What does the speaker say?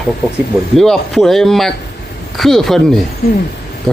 60 บน หรือว่าผู้ใดมักคือเพิ่นนี่ ก็